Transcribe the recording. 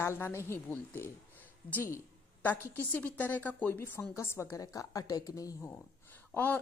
डालना नहीं भूलते जी, ताकि किसी भी तरह का कोई भी फंगस वगैरह का अटैक नहीं हो। और।